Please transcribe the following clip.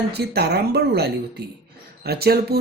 तारांबळ उडाली होती. अचलपूर.